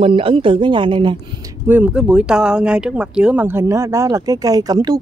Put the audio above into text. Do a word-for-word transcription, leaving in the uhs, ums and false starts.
Mình ấn tượng cái nhà này nè, nguyên một cái bụi to ngay trước mặt giữa màn hình đó, đó là cái cây cẩm tú.